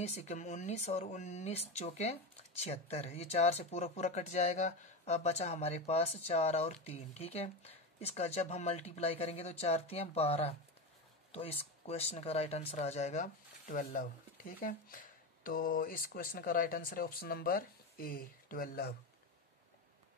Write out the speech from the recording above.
19 एकम 19 और 19 चौके 76, ये 4 से पूरा पूरा कट जाएगा। अब बचा हमारे पास 4 और 3, ठीक है। इसका जब हम मल्टीप्लाई करेंगे तो 4 3 12, तो इस क्वेश्चन का राइट आंसर आ जाएगा 12, ठीक है। तो इस क्वेश्चन का राइट आंसर है option number A 12।